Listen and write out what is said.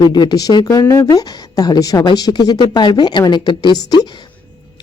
ভিডিওটি শেয়ার করে নেবে, তাহলে সবাই শিখে যেতে পারবে এমন একটা টেস্টি।